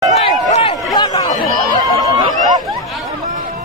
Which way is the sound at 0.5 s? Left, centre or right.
Left.